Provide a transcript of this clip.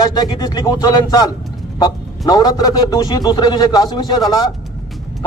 Gas टाकी दिसली की उचलन चाल. फक्त नवरात्राच्या दिवशी दुसऱ्या दिवशी एक असा विषय झाला.